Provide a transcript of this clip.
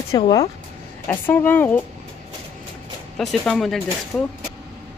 Tiroir à 120 euros. Ça, c'est pas un modèle d'expo.